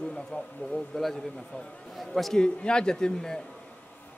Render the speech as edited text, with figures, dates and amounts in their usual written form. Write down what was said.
Nafa mɔgɔw bɛɛ lajɛlen nafa, parce que n'i y'a jateminɛ.